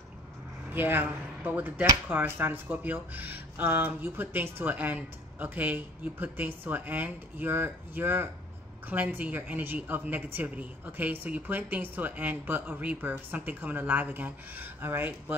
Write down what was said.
Yeah, but with the Death card, sign of Scorpio, you put things to an end, okay? You put things to an end. You're cleansing your energy of negativity, okay? So you're putting things to an end, but a rebirth, something coming alive again, all right?